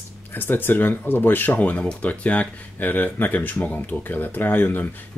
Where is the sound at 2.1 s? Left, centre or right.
Left.